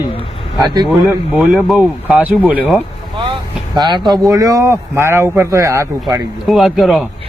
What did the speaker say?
બોલે બોલે, બહુ ખાસું બોલે હો. તાર તો બોલ્યો, મારા ઉપર તો એ હાથ ઉપાડી ગયો. શું વાત કરો?